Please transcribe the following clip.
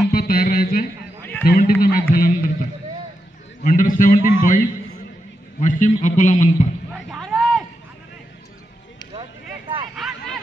मनपा तयार राहायचं आहे. 17चा match झाल्यानंतरचा under 17 boys, Washim Akola मनपा.